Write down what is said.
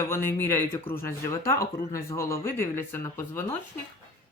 Вони міряють окружність живота, окружність голови, дивляться на позвоночник.